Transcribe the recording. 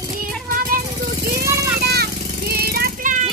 ದೀಪವೆಂದು.